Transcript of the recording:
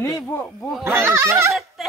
Ni bo.